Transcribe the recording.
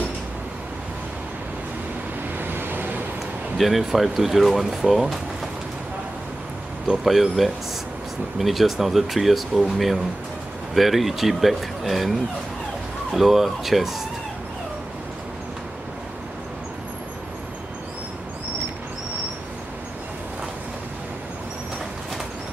January 52014, Toa Payoh Vets, miniature schnauzer, 3 years old male, very itchy back and lower chest.